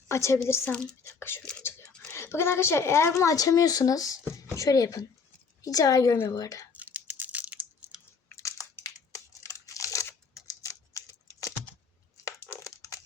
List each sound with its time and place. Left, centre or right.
0.1 s a woman's voice: left
0.7 s speech: centre
1.0 s a woman's voice: left
6.7 s a sound: right
8.4 s crushing: left
9.1 s computer keyboard: left
10.4 s typing: left
12.2 s crumpling: left